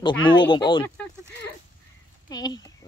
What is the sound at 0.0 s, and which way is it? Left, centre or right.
Speech, centre.